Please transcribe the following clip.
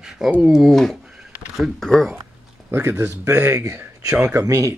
Oh, good girl. Look at this big chunk of meat.